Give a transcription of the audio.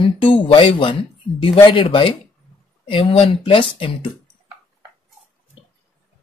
M2 Y1 divided by M1 plus M2.